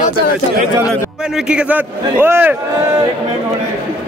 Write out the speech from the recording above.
विक्की के साथ। ओए।